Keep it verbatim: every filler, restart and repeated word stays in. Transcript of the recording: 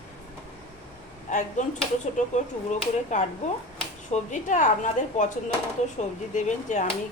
একদম ছোট ছোট করে টুকরো করে কাটবো। সবজিটা আপনাদের পছন্দ মতো সবজি দেবেন, যে আমি।